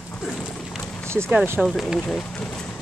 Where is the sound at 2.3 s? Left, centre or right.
Centre.